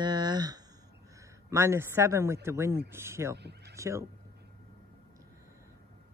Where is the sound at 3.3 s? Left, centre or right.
Right.